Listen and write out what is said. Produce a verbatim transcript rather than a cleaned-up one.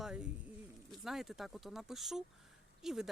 І, знаєте, так ото напишу і видаляю.